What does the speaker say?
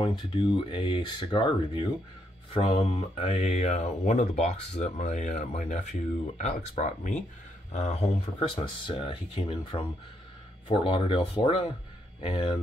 Going to do a cigar review from a one of the boxes that my nephew Alex brought me home for Christmas. He came in from Fort Lauderdale, Florida, and